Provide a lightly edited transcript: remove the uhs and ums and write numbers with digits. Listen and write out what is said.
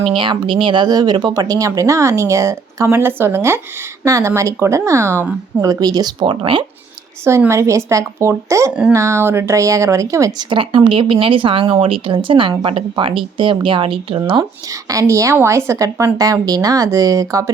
அப்படின்னு ஏதாவது விருப்பப்பட்டீங்க அப்படின்னா நீங்கள் கமெண்டில் சொல்லுங்கள். நான் அந்த மாதிரி கூட நான் உங்களுக்கு வீடியோஸ் போடுறேன். ஸோ இந்த மாதிரி ஃபேஸ் பேக் போட்டு நான் ஒரு ட்ரை ஆகிற வரைக்கும் வச்சுக்கிறேன். அப்படியே பின்னாடி சாங்கை ஓடிட்டு இருந்துச்சு, நாங்கள் பாட்டுக்கு பாடிட்டு அப்படியே ஆடிட்டு இருந்தோம். அண்ட் ஏன் வாய்ஸை கட் பண்ணிட்டேன் அப்படின்னா அது காப்பி.